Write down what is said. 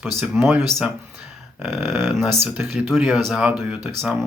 Спосіб молюся. На святих літургіях згадую так само.